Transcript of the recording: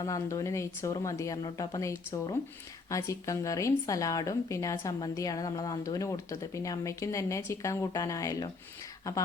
നന്ദുവിന് നെയ്ച്ചോറ് മതിയായിരുന്നു കേട്ടോ. അപ്പോൾ നെയ്ച്ചോറും ആ ചിക്കൻ കറിയും സലാഡും പിന്നെ ആ ചമ്മന്തിയാണ് നമ്മൾ നന്ദുവിന് കൊടുത്തത്. പിന്നെ അമ്മയ്ക്കും തന്നെ ചിക്കൻ കൂട്ടാനായല്ലോ. അപ്പോൾ.